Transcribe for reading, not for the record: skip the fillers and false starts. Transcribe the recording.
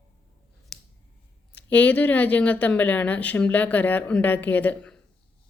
ഏതു രാജ്യങ്ങൾ തമ്മിലാണ് ഷിംല കരാർ ഉണ്ടാക്കിയത്?